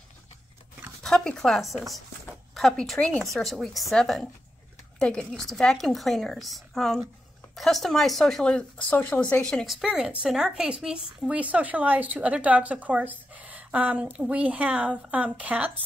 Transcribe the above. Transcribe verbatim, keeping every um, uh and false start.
Puppy classes. Puppy training starts at week seven. They get used to vacuum cleaners. Um, customized social, socialization experience. In our case, we, we socialize to other dogs, of course. Um, we have um, cats.